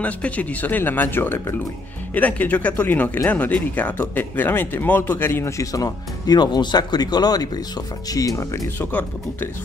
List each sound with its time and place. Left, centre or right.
0.0 s speech: centre
5.6 s speech: left